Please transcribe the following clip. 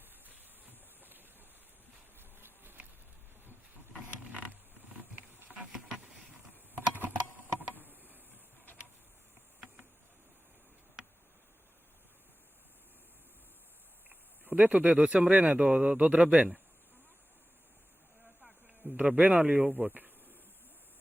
Ходи туди, до цямрини, до драбини. Драбина лівого боку.